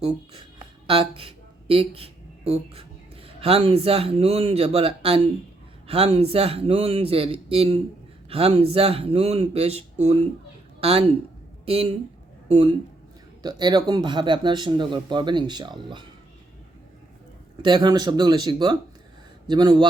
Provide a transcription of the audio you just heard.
উক, আক, ইক, উক। হামজাহ নুন জবর আন, হামজাহ নুন জের ইন, হামজাহ নুন পেশ উন, আন, ইন, উন। তো এরকমভাবে আপনারা সুন্দর করে পড়বেন ইনশাআল্লাহ। তো এখন আমরা শব্দগুলো শিখব, যেমন।